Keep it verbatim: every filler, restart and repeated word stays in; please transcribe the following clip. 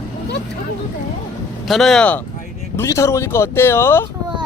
다나야, 루지 타러 오니까 어때요? 좋아요.